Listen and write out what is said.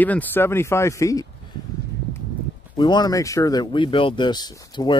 Even 75 feet. We want to make sure that we build this to where